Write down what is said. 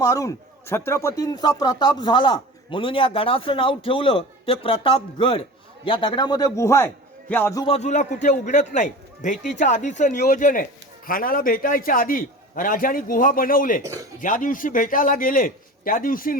मारून छत्रपतींचा प्रताप झाला म्हणून या गडाचं नाव ठेवलं ते प्रतापगड. या दगडामध्ये गुहा आहे, हे आजूबाजूला कुठे उघडत नाही. भेटीच्या आधीचं नियोजन आहे. खानाला भेटायच्या आधी राजाने गुहा बनवले. ज्या दिवशी भेटायला गेले त्या दिवशी.